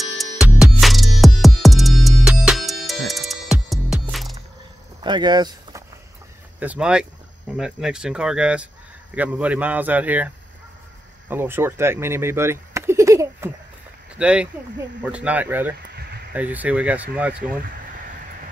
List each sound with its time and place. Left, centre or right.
0.0 s music: centre
5.0 s vehicle: centre
6.6 s a man's voice: centre